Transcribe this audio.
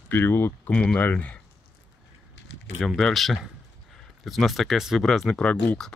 Переулок Коммунальный. Идем дальше. Это у нас такая своеобразная прогулка.